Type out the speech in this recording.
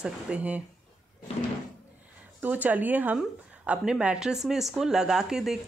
सकते हैं। तो चलिए हम अपने मैट्रेस में इसको लगा के देखते।